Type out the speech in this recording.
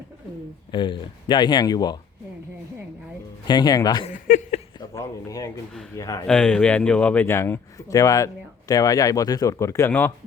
เออ เออยายแห้งอยู่บ่ แห้งแห้งแห้งได้ แห้งแห้งหลาย แต่พ้องอยู่ในแห้งขึ้นที่หาย เออแวนอยู่ว่าเป็นหยังแต่ว่ายายบ่ถือสดกดเครื่องเนาะ